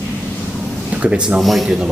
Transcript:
特別な思いというのは。